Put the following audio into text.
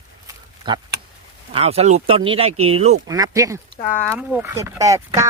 ครับ เอาสรุปต้นนี้ได้กี่ลูกนับเพียง 3 6 7 8 9